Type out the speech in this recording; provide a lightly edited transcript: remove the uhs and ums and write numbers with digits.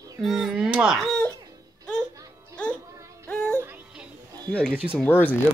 Mwah. You got to get you some words in your